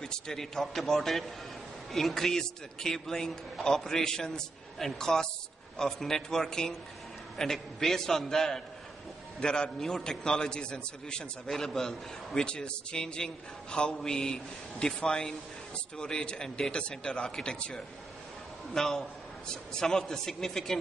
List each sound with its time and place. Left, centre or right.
0.0 s a man's voice: centre